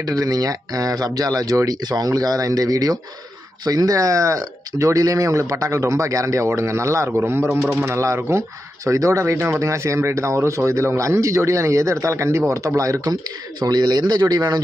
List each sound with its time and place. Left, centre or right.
0.0 s speech: right